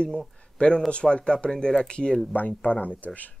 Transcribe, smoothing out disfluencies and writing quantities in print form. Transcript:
Pero nos falta aprender aquí el bind parameters.